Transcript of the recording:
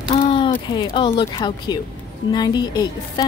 Okay, oh, look how cute. 98 cents.